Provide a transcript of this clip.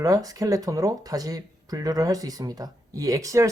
skeleton으로 다시 분류를 할 수 있습니다. 이 axial